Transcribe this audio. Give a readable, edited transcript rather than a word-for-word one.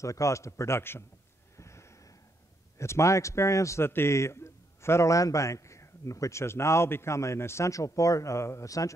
To the cost of production. It's my experience that the Federal Land Bank, which has now become an essential part,